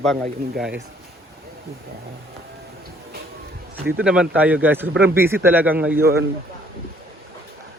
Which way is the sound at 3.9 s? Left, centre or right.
Centre.